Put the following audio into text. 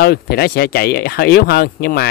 thì nó sẽ chạy hơi yếu hơn, nhưng mà.